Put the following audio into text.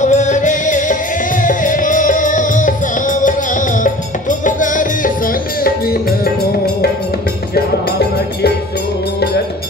सांवरा तुम दर्शन बिन मोर। श्याम की सूरत।